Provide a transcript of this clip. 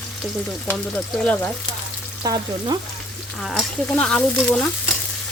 তো কিন্তু গন্ধটা চলে যায়, তার জন্য। আর আজকে কোনো আলু দেবো না।